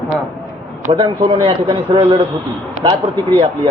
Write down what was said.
बजरंग सोनवणे या ठिकाणी सरळ लढत होती, काय प्रतिक्रिया आपली?